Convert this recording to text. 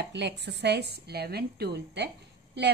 Exercise 11 2-ലത്തെ.